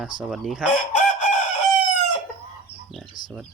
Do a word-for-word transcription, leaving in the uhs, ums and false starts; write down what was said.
สวัสดีครับ สวัส